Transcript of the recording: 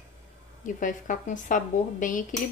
E vai ficar com um sabor bem equilibrado.